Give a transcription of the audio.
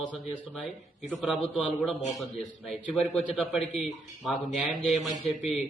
మోసం చేస్తున్నాయి, ఇటు ప్రభుత్వాలు కూడా మోసం చేస్తున్నాయి. చివరికి వచ్చేటప్పటికి మాకు న్యాయం చేయమని చెప్పి.